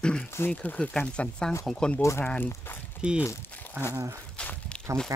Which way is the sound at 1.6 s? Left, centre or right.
Centre.